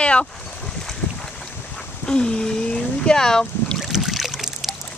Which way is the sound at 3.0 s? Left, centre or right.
Centre.